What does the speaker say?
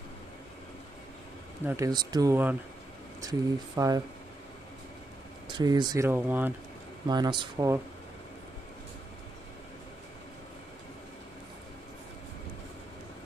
That is 2135301 minus 4.